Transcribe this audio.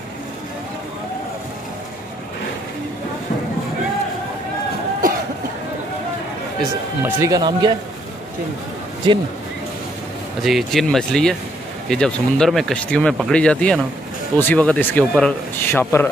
इस मछली का नाम क्या है? चिन। चिन। अच्छा, ये चिन मछली है। ये जब समुंदर में कश्तियों में पकड़ी जाती है ना, तो उसी वक्त इसके ऊपर शापर।